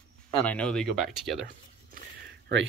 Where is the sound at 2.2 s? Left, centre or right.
Right.